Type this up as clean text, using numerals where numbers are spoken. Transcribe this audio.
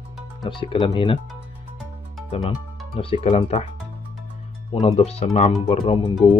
نفس الكلام هنا، تمام، نفس الكلام تحت. ونضف السماعة من بره ومن جوه.